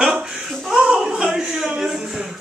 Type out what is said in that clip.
Oh my god.